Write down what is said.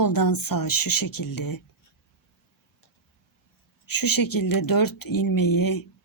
Soldan sağa şu şekilde. Şu şekilde 4 ilmeği.